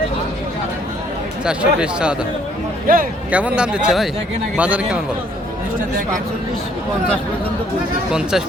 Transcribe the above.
420 চাওয়া দাম। কেমন দাম দিচ্ছে ভাই বাজারে? কেমন বলো? 45, 50 পর্যন্ত। 50।